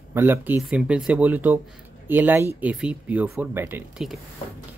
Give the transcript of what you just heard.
मतलब कि सिंपल से बोलूँ तो LiFePO4 battery, ठीक है।